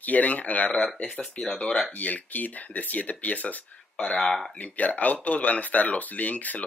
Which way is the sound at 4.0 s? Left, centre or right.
Left.